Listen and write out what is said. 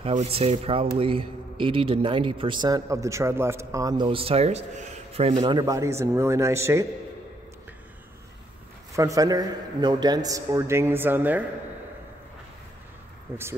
I would say probably 80 to 90% of the tread left on those tires. Frame and underbody is in really nice shape. Front fender, no dents or dings on there. Looks